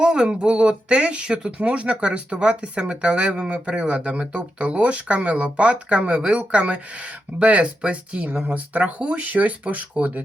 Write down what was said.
Було те, що тут можна користуватися металевими приладами, тобто ложками, лопатками, вилками, без постійного страху щось пошкодити.